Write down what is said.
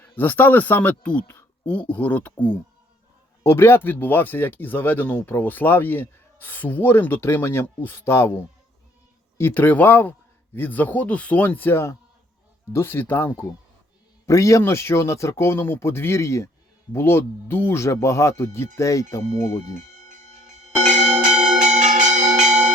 Застали саме тут, у Городку. Обряд відбувався, як і заведено у православ'ї, з суворим дотриманням уставу і тривав від заходу сонця до світанку. Приємно, що на церковному подвір'ї було дуже багато дітей та молоді.